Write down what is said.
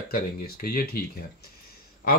करेंगे इसके, ये ठीक है। अब।